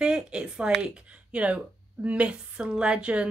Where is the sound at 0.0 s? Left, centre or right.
Centre.